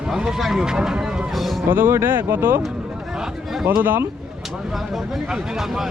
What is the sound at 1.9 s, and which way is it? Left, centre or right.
Speech, right.